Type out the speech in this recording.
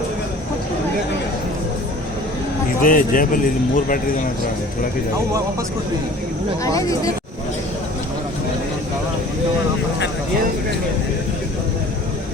ಇದೇ ಜೇಬಲ್ಲಿ ಇಲ್ಲಿ ಮೂರು ಬ್ಯಾಟ್ರಿ ಇದೆ ನನ್ನ ಹತ್ರ, ಎತ್ಕೊಳ್ಳೋಕೆ ಜಾಗ ಇಲ್ಲ. ವಾಪಸ್ ಕೊಟ್ವಿ. ಹಳೇದಿದ್ರೆ.